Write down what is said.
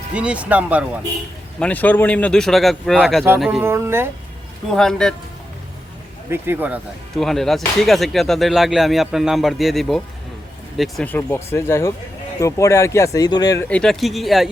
জিনিস number one. মানে সর্বনিম্ন 200 টাকা করে রাখা যায় নাকি? সর্বনিম্নে 200 বিক্রি করা যায়। 200। আচ্ছা ঠিক আছে, ক্রেতাদের লাগলে আমি আপনার নাম্বার দিয়ে দিব ডেসক্রিপশন বক্সে। যাই হোক, তো পরে আর কি আছে ইঁদুরের? এটা কি কি?